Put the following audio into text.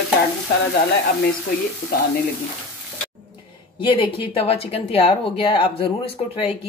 चाट मसाला डाला है। अब मैं इसको ये उतारने लगी। ये देखिए तवा चिकन तैयार हो गया है। आप ज़रूर इसको ट्राई।